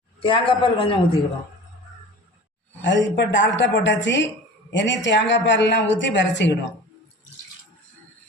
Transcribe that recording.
தேங்காய் பால் கொஞ்சம் ஊற்றிக்கிடுவோம். அது இப்போ டால்ட்டா போட்டாச்சு. இனி தேங்காய் பால்லாம் ஊற்றி விரைச்சிக்கிடுவோம்.